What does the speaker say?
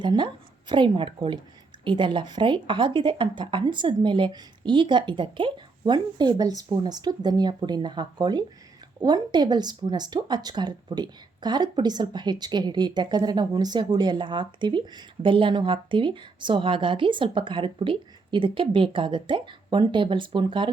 ಇದನ್ನು ಫ್ರೈ ಮಾಡ್ಕೊಳ್ಳಿ. ಇದೆಲ್ಲ ಫ್ರೈ ಆಗಿದೆ ಅಂತ ಅನಿಸಿದ ಮೇಲೆ ಈಗ ಇದಕ್ಕೆ 1 ಟೇಬಲ್ ಸ್ಪೂನಷ್ಟು ಧನಿಯಾ ಪುಡಿನ ಹಾಕ್ಕೊಳ್ಳಿ. 1 ಟೇಬಲ್ ಸ್ಪೂನಷ್ಟು ಅಚ್ಚ ಖಾರದ ಪುಡಿ. ಖಾರದ ಪುಡಿ ಸ್ವಲ್ಪ ಹೆಚ್ಚಿಗೆ ಹಿಡಿಯುತ್ತೆ, ಯಾಕಂದರೆ ನಾವು ಹುಣಸೆ ಹುಳಿ ಎಲ್ಲ ಹಾಕ್ತೀವಿ, ಬೆಲ್ಲನೂ ಹಾಕ್ತೀವಿ. ಸೊ ಹಾಗಾಗಿ ಸ್ವಲ್ಪ ಖಾರದ ಪುಡಿ ಇದಕ್ಕೆ ಬೇಕಾಗುತ್ತೆ. 1 ಟೇಬಲ್ ಸ್ಪೂನ್ ಖಾರದ.